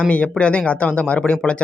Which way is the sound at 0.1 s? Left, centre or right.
Left.